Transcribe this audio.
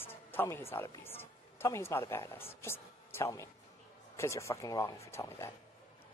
Tell me he's not a beast. Tell me he's not a badass. Just tell me. Because you're fucking wrong if you tell me that.